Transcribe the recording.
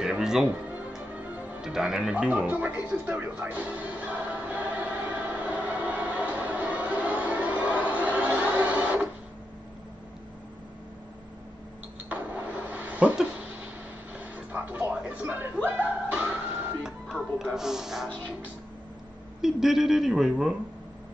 Here we go. The dynamic duo. What the? Big purple baboon ass cheeks. He did it anyway, bro.